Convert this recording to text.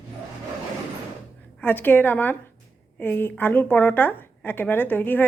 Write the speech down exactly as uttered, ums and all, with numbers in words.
আজকের আমার এই আলুর পরোটা একেবারে তৈরি হয়ে।